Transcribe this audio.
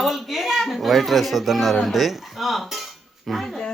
White rice వద్దన్నారండి.